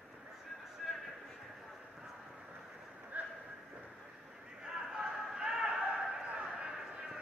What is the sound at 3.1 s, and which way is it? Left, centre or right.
Vehicle, right.